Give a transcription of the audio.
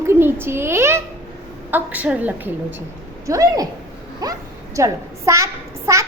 નીચે અક્ષર લખેલો છે, જોયું ને? હે, ચલો, સાત સાત.